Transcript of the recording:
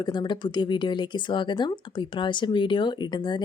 നമ്മുടെ പുതിയ വീഡിയോയിലേക്ക് സ്വാഗതം. അപ്പോൾ ഇപ്രാവശ്യം വീഡിയോ ഇടുന്നതിന്.